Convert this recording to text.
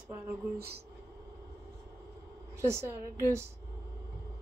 Asparagus. Asparagus.